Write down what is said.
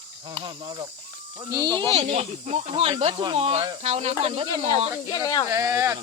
ฮ้อนๆ มาเอาดอก นี่ นี่ หม้อฮ้อนเบิดซุหม้อ ข้าวนะฮ้อนเบิดซุหม้อ เย็นแล้ว